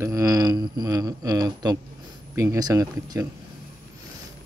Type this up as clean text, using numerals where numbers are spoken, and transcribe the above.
Dan toppingnya sangat kecil.